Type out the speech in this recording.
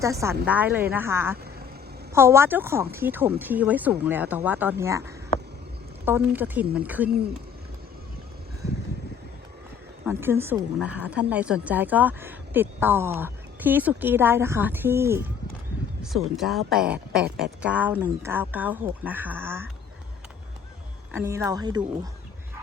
จัดสรรได้เลยนะคะ เพราะว่าเจ้าของที่ถมที่ไว้สูงแล้ว แต่ว่าตอนเนี้ย ต้นกระถินมันขึ้น สูงนะคะ ท่านใดสนใจก็ติดต่อที่สุกี้ได้นะคะที่ 0988891996 นะคะ อันนี้เราให้ดู